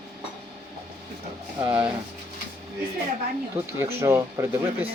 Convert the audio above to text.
Тут, якщо придивитись,